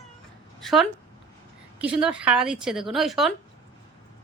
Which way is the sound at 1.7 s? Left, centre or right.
Centre.